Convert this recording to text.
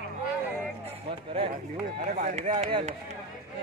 मस्त रे, अरे भारी रे आर्यन.